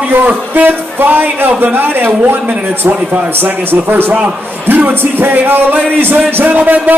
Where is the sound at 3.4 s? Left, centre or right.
Right.